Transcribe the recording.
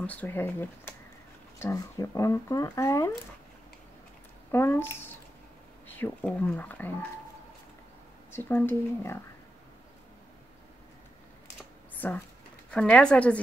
Kommst du her hier? Dann hier unten ein und hier oben noch ein. Sieht man die? Ja. So. Von der Seite sieht